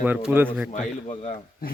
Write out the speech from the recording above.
भरपूरच भेटतात. स्माईल बघा.